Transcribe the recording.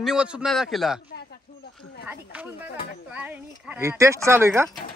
निवत सुद्धा नाही दाखिला. टेस्ट चालू आहे का?